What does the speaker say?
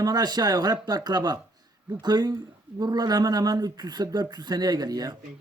Hemen aşağı yukarı hep de akraba. Bu köy kurulan hemen hemen 300-400 seneye geliyor.